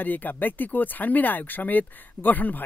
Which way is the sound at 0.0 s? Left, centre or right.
Left.